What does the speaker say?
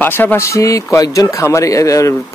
পাশাপাশি কয়েকজন খামারি।